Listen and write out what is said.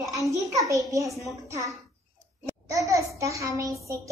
अंजीर का पेड़ भी हंसमुख था। तो दोस्तों, हमें इससे।